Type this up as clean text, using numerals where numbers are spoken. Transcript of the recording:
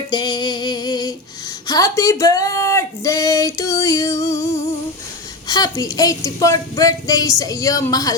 Birthday. Happy birthday to you. Happy 84th birthday sa iyo, mahal.